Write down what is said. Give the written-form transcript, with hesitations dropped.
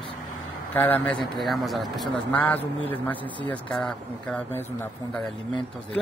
Cada mes entregamos a las personas más humildes, más sencillas, cada mes una funda de alimentos.